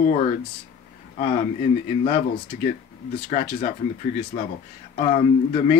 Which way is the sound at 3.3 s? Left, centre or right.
Left.